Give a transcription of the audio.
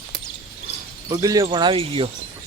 બગલિયો પણ આવી ગયો.